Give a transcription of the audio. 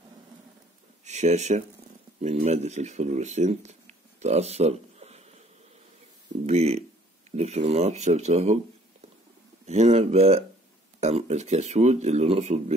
شاشة من مادة الفلورسنت تأثر بإلكترونات بسبب توهج. هنا بقى الكاثود اللي نقصد.